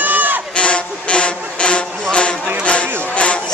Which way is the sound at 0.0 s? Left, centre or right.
Right.